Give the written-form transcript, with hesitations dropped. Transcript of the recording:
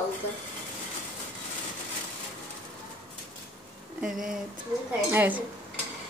Oldu. Evet. Evet.